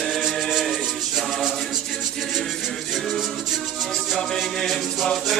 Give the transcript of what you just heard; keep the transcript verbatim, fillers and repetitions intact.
He's coming in twelve.